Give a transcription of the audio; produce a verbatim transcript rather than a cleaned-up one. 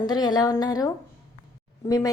అందరూ ఎలా ఉన్నారు? మేము.